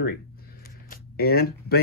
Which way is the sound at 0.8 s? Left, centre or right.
Left.